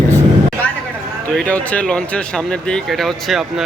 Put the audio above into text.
তো এটা হচ্ছে লঞ্চের সামনের দিক, এটা হচ্ছে আপনার।